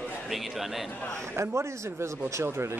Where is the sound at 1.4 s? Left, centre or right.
Right.